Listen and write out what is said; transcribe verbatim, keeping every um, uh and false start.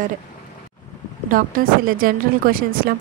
Doctor சில general கொஷின்ஸ்லாம்.